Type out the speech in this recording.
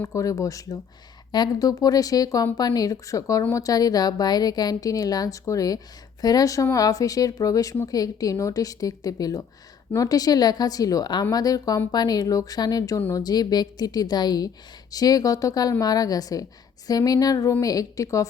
করে বসল। এক দুপুরে সেই কোম্পানির কর্মচারীরা বাইরে ক্যান্টিনে লাঞ্চ করে ফেরার সময় অফিসের প্রবেশমুখে একটি নোটিশ দেখতে পেল। নোটিশে লেখা ছিল, আমাদের কোম্পানির লোকসানের জন্য যে ব্যক্তিটি দায়ী সে গতকাল মারা গেছে। সেমিনার রুমে একটি কফি।